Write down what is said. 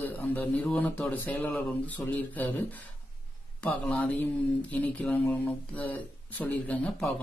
அந்த நிறுவனத்தோட செயலாளர் வந்து சொல்லியிருக்காரு. பார்க்கலாம், அதையும் இணைக்கிறாங்கன்னு சொல்லியிருக்காங்க. பார்க்கலாம்.